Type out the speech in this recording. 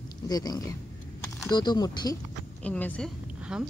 दे देंगे। दो दो मुट्ठी इनमें से हम।